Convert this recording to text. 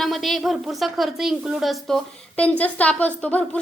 मध्ये भरपूरसा खर्च इन्क्लूड असतो, त्यांचा स्टाफ असतो भरपूर.